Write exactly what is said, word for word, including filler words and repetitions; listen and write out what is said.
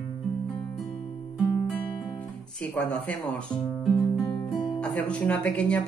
Si cuando hacemos, hacemos una pequeña